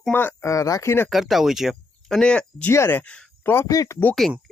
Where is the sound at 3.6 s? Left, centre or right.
Left.